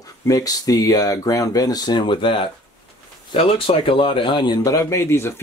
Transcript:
Mix the ground venison with that. That looks like a lot of onion, but I've made these a few